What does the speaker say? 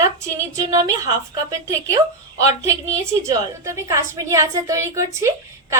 Cup চিনির জন্য আমি হাফ কাপের থেকেও অর্ধেক নিয়েছি জল। তো আমি কাশ্মীরি আচার তৈরি করছি।